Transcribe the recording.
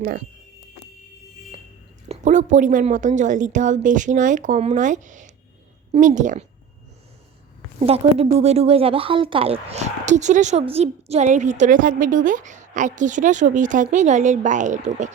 না। পুরো পরিমাণ মতন জল দিতে হবে, বেশি নয় কম নয়, মিডিয়াম। দেখো একটু ডুবে ডুবে যাবে হালকা হালকা। কিছুটা সবজি জলের ভিতরে থাকবে ডুবে, আর কিছুটা সবজি থাকবে জলের বাইরে ডুবে।